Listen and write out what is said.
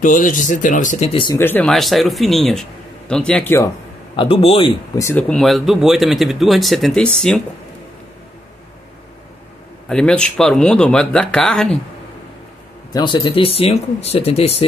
Todas de 69 e 75, as demais saíram fininhas. Então tem aqui, ó, a do boi, conhecida como moeda do boi, também teve duas de 75. Alimentos para o Mundo, moeda da carne. Então 75, 76.